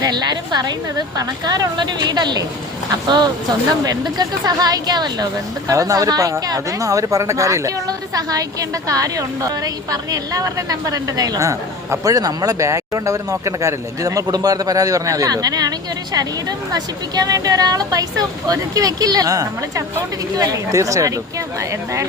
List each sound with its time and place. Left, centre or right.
0.0 s a woman's voice: right
5.7 s speech: right